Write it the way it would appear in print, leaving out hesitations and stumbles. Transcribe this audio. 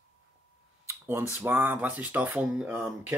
Und zwar, was ich davon kenne.